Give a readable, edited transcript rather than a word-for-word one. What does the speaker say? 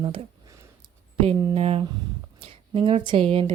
പിന്നെ നിങ്ങൾ ചെയ്യേണ്ടത്.